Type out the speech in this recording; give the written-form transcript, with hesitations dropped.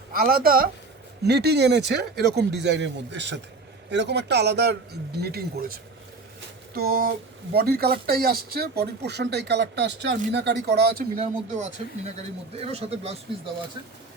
আলাদা নিটিং এনেছে এরকম ডিজাইনের মধ্যে, এর সাথে এরকম একটা আলাদা নিটিং করেছে। তো বডির কালারটাই আসছে, বডির পোর্শনটা এই কালারটা আসছে। আর মিনাকারি করা আছে, মিনার মধ্যেও আছে, মিনাকারির মধ্যে এর সাথে ব্লাউজ পিস দেওয়া আছে।